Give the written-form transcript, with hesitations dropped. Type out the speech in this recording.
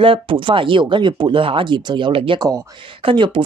咧撥翻嚟呢度，跟住撥去下一頁就有另一個，跟住撥。